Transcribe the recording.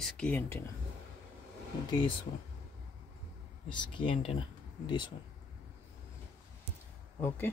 Ski antenna, this one, ski antenna, this one. Okay.